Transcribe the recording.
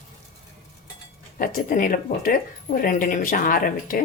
பச்சை தண்ணியில் போட்டு ஒரு 2 நிமிஷம் ஆற விட்டு.